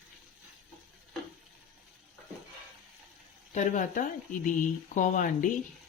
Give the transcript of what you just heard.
తరువాత ఇది కోవా అండి.